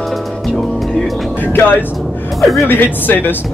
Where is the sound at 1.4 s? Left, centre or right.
Left.